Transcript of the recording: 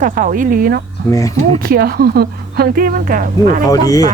ก็เข้าอีหลีเนาะ แม่ งูเขียว บางทีมันก็ งูเขาดี